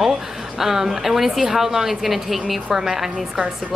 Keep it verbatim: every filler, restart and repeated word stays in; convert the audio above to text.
Um, I want to see how long it's gonna take me for my acne scars to glow.